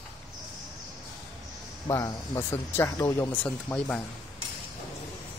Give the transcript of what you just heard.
បាទម៉ាស៊ីនចាស់ដូរយកម៉ាស៊ីនថ្មីបាទ។